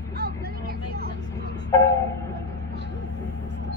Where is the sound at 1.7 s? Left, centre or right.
Centre.